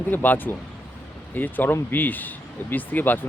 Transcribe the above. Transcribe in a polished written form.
থেকে বাঁচুন, এই যে চরম বিষ, এই বিষ থেকে বাঁচুন।